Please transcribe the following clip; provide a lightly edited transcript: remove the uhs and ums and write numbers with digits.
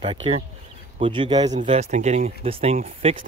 Back here. Would you guys invest in getting this thing fixed?